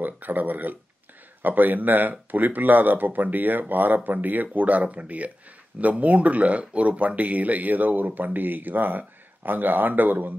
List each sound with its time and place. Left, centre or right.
0.0 s speech: right